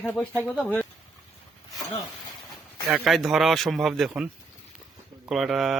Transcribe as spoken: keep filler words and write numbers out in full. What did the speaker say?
বসে থাকবো তো। একাই ধরা অসম্ভব। দেখুন কলাটা।